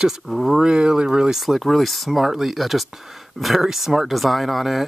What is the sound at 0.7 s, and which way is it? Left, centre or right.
Speech, centre.